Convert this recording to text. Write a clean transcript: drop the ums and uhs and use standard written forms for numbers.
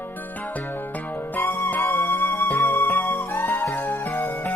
(no speech)